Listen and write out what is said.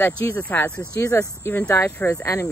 that Jesus has, because Jesus even died for his enemies.